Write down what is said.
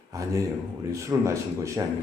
아니에요. 우리는 술을 마신 것이 아니고.